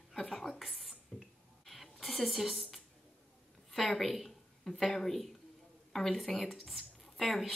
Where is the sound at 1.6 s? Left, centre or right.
Centre.